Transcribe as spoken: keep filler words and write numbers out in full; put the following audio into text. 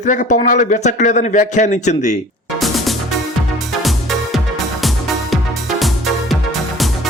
వ్యతిరేక పవనాలు వీచట్లేదని వ్యాఖ్యానించింది.